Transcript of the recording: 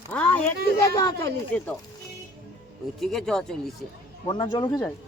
হ্যাঁ, এদিকে জল চলিছে তো, ওইদিকে জল চলিছে। বন্যার জল উঠে যায়?